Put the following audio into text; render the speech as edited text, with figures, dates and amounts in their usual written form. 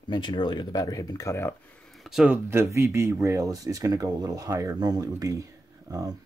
Mentioned earlier, the battery had been cut out. So the VB rail is going to go a little higher. Normally it would be